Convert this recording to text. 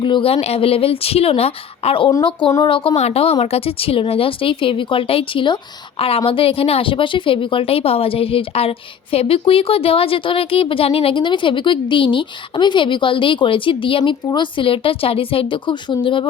Glue gun available ছিল না, আর অন্য কোনো রকম আটাও আমার কাছে ছিল না, জাস্ট এই ফেভিকলটাই ছিল। আর আমাদের এখানে আশেপাশে ফেভিকলটাই পাওয়া যায় সেই, আর ফেভিকুইকও দেওয়া যেত নাকি জানি না, কিন্তু আমি ফেভিকুইক দিইনি, আমি ফেভিকল দিয়েই করেছি। দিয়ে আমি পুরো সিলেটটা চারি সাইড দিয়ে খুব সুন্দরভাবে।